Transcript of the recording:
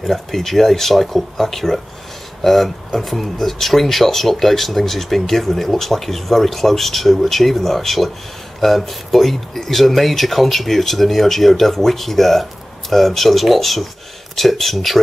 in FPGA cycle accurate. And from the screenshots and updates and things he's been given, it looks like he's very close to achieving that actually. But he's a major contributor to the NeoGeoDev wiki there. So there's lots of tips and tricks.